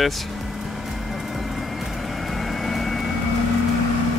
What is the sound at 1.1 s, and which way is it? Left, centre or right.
Vehicle, centre.